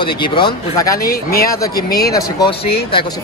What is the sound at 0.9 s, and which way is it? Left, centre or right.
Speech, left.